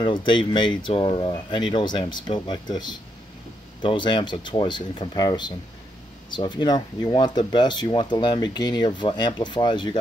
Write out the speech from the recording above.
Of those Dave Maids or any of those amps built like this. Those amps are toys in comparison. So if you know you want the best, you want the Lamborghini of amplifiers, you got.